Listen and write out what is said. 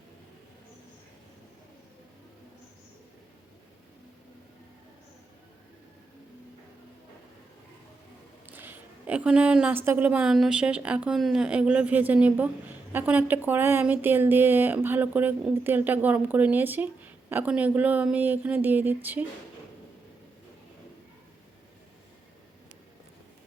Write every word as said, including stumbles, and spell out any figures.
এখন নাস্তাগুলো বানানো শেষ, এখন এগুলো ভেজে নেব। এখন একটা কড়াই আমি তেল দিয়ে ভালো করে তেলটা গরম করে নিয়েছি। এখন এগুলো আমি এখানে দিয়ে দিচ্ছি।